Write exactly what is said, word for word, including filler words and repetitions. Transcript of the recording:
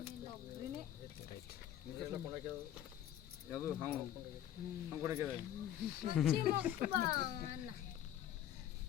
Right. ಯಾವುದು? ಹಾಂ ಹಾಂ, ಕೊಡಕ್ಕೆ.